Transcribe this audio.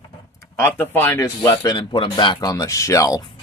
I'll have to find his weapon and put him back on the shelf.